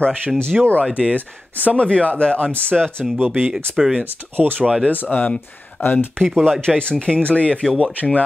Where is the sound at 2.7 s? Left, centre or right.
Centre.